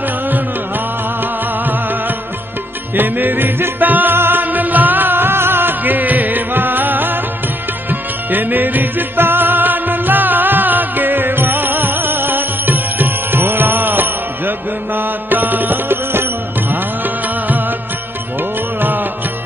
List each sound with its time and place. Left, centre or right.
1.6 s music: right
18.8 s music: right